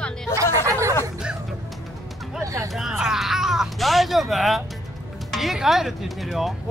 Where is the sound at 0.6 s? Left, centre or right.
Right.